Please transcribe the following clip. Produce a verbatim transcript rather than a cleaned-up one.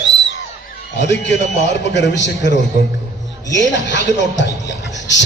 ಅದಕ್ಕೆ ನಮ್ಮ ಆರ್ಮುಗ ರವಿಶಂಕರ್ ಅವ್ರು ಕೊಟ್ರು, ಏನ್ ಹಾಗೆ ನೋಡ್ತಾ ಇದೀಯಾ?